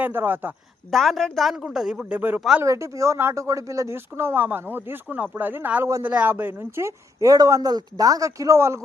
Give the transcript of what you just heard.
అయిన తర్వాత దాని రేట్ దానికి ఉంటుంది. ఇప్పుడు 70 రూపాయలు పెట్టి ప్యూర్ నాటుకోడి పిల్ల తీసుకున్నావు మామ, నువ్వు తీసుకున్నప్పుడు అది 450 నుంచి 700 దాకా కిలో.